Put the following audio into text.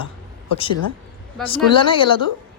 बघशील ना? स्कूलला नाही गेला तू?